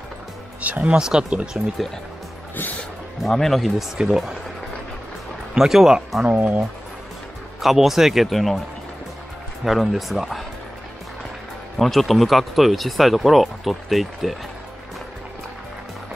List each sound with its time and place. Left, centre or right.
0.6 s speech: right
0.9 s speech: centre
3.2 s speech: centre
4.0 s speech: centre
5.5 s speech: centre
6.3 s speech: right
7.6 s speech: centre
9.7 s speech: centre
11.7 s speech: centre